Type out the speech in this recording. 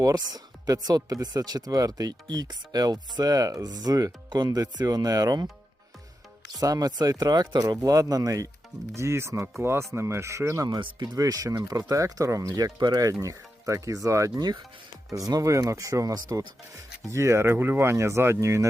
Force 554 XLC з кондиціонером. Саме цей трактор обладнаний дійсно класними шинами з підвищеним протектором, як передніх, так і задніх. З новинок, що в нас тут є регулювання задньої.